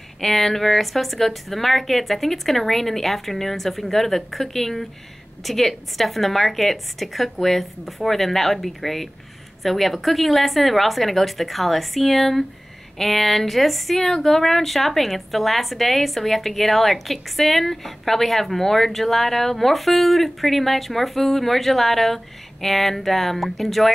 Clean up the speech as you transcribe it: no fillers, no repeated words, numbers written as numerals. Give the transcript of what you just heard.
And we're supposed to go to the markets. I think it's going to rain in the afternoon, so if we can go to the cooking to get stuff in the markets to cook with before then, that would be great. So we have a cooking lesson. We're also going to go to the Colosseum and just, you know, go around shopping. It's the last day, so we have to get all our kicks in. Probably have more gelato, more food, pretty much. More food, more gelato, and enjoy.